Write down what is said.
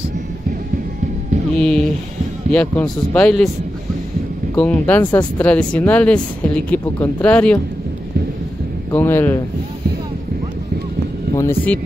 Y ya con sus bailes, con danzas tradicionales, el equipo contrario, con el municipio.